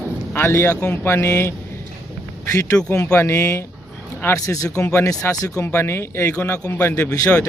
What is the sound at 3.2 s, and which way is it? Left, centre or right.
Speech, left.